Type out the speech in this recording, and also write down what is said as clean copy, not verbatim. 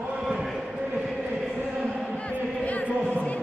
5, 5, 7 i 5, 5, 8.